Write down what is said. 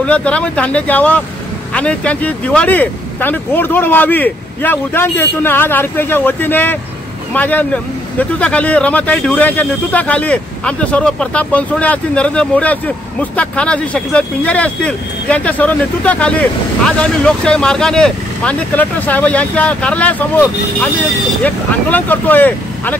सवलत दरामध्ये धान्य द्यावं आणि त्यांची दिवाळी चांगली गोडधोड व्हावी या उदाहरण हेतून आज आरपीआयच्या वतीने माझ्या नेतृत्वाखाली, रमाताई ढिवरे यांच्या नेतृत्वाखाली आमचे सर्व प्रताप बनसोडे असतील, नरेंद्र मोरे असतील, मुस्ताक खान असतील, शकील पिंजारे असतील, यांच्या सर्व नेतृत्वाखाली आज आम्ही लोकशाही मार्गाने माननीय कलेक्टर साहेब यांच्या कार्यालयासमोर आम्ही एक आंदोलन करतोय. आणि